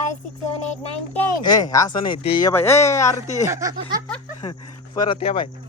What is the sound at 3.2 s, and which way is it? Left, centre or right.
Speech, left.